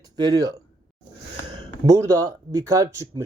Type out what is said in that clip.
veriyor. Burada bir kalp çıkmış.